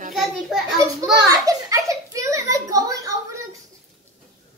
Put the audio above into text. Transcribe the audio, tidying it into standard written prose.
Because we put a lot. I can feel it like going over the.